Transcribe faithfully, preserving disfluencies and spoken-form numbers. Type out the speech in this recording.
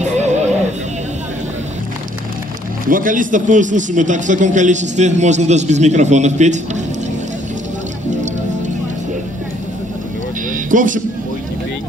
Вокалистов мы услышим и так в таком количестве, можно даже без микрофонов петь. К общему...